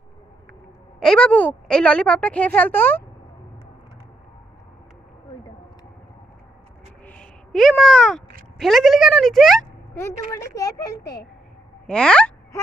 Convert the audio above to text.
এই বাবু, এই ললিপপটা খেয়ে ফেল তো। ই মা, ফেলে দিলি কেন নিচে? তুমি তো বলে খেয়ে ফেলতে। হ্যাঁ।